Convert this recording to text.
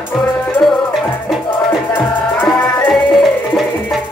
كل من صلى عليه.